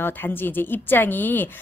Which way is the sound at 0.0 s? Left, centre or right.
Left.